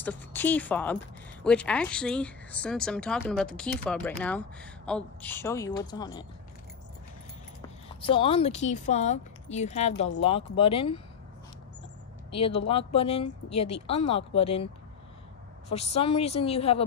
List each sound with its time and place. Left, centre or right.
0.0 s speech: centre
8.0 s speech: centre
12.3 s speech: centre
15.7 s speech: centre